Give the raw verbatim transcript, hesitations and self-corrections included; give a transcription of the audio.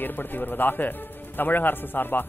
ஏற்படுத்தி வருவதாக தமிழக அரசு சார்பாக.